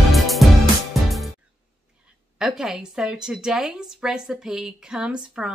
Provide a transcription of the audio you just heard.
Okay, so today's recipe comes from